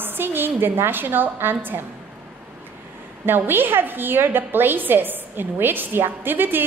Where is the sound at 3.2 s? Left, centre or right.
Right.